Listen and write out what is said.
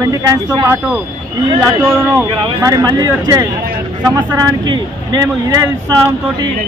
వెండి కాయిన్స్తో పాటు ఈ లడ్డూలను మరి మళ్ళీ వచ్చే సంవత్సరానికి మేము ఇదే ఉత్సాహంతో.